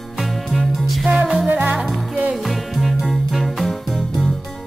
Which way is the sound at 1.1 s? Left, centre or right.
Centre.